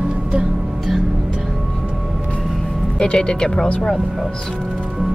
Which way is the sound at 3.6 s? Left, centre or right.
Left.